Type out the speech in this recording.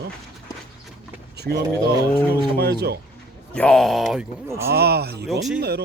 중요합니다. 중요합니다. 잡아야죠. 야, 이거 역시 아, 이건 역시. 에러.